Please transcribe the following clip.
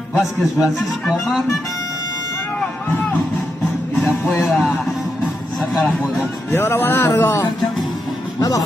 Vázquez Francisco Amar y la pueda sacar a juego. Y ahora va largo.